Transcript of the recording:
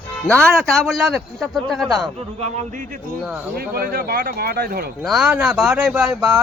না না, তা বললে হবে, 75 টাকা দাম। ঢুকা মাল দিয়েছে, তুমি বলে যা 12টা, 12টাই ধরো। না না, 12টায়।